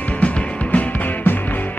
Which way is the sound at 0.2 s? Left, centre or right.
Left.